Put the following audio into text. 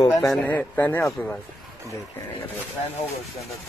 Pen है आपके पास? देखें। पेन होगा उसके अंदर।